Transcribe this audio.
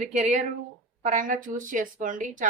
Career పరంగా చూస్ చేసుకోండి.